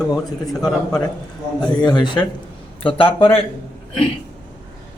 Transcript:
বহু চিকিৎসা করার পরে ইয়ে হয়েছে। তো তারপরে।